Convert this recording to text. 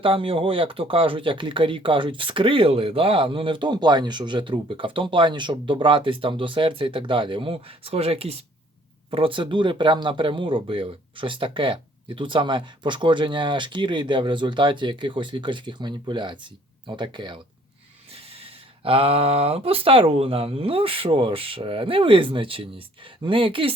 Там його, як то кажуть, як лікарі кажуть, вскрили, да? Ну не в тому плані, що вже трупик, а в тому плані, щоб добратись там до серця і так далі. Йому, схоже, якісь процедури прям напряму робили. Щось таке. І тут саме пошкодження шкіри йде в результаті якихось лікарських маніпуляцій. Отаке от. Пуста руна. Ну що ж, невизначеність. Не якийсь.